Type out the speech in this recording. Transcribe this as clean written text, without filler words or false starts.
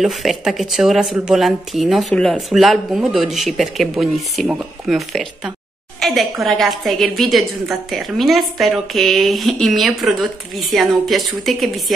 L'offerta che c'è ora sul volantino, sull'album 12, perché è buonissimo come offerta. Ed ecco ragazze che il video è giunto a termine, spero che i miei prodotti vi siano piaciuti e che vi sia